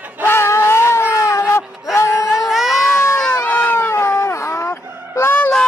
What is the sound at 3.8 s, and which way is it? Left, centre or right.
Honk, left.